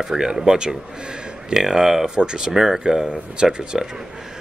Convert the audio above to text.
I forget, a bunch of Fortress America, et cetera, et cetera.